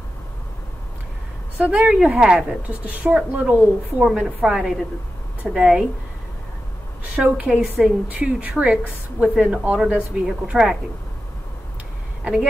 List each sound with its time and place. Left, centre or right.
1.6 s a woman's voice: centre
7.2 s a woman's voice: centre